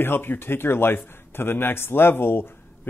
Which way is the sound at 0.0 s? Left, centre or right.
Left.